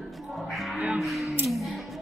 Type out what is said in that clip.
Yeah.